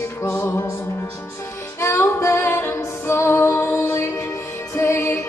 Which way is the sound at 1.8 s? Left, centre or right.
Left.